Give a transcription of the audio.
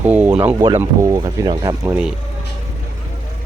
ภูหนองบัวลำพูครับพี่น้องครับมื้อนี้